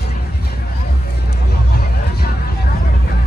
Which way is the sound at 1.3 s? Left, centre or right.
Left.